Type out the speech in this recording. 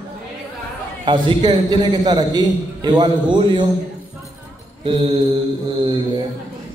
Así que tiene que estar aquí. Igual Julio.